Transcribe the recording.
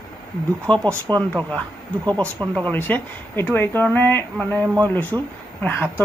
255 টকা, 255 টকা লৈছে। এইটো এইকাৰণে মানে মই লৈছোঁ, মানে হাতৰ।